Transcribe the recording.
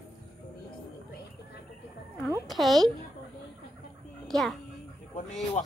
Okay. Yeah.